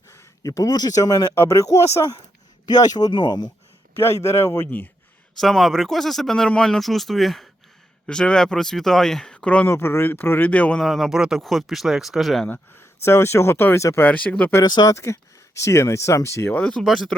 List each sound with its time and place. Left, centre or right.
0.1 s speech: left
2.6 s speech: left
3.9 s speech: left
5.4 s speech: centre
8.0 s speech: centre
9.6 s speech: left
10.8 s speech: centre
12.5 s speech: left
14.0 s speech: centre
14.6 s speech: left
14.9 s speech: left
16.6 s speech: centre